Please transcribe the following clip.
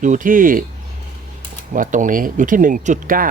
อยู่ที่ วัดตรงนี้อยู่ที่ 1.9